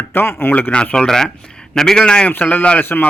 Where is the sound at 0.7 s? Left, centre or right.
Left.